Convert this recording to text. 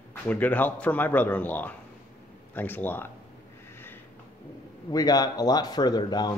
With good help from my brother-in-law. Thanks a lot. We got a lot further down.